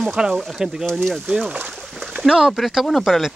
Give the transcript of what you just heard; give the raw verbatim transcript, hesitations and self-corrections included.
Mojar a la gente que va a venir al pedo. No, pero está bueno para la